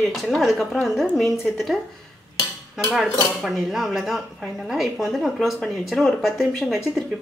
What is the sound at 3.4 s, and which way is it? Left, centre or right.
Speech, centre.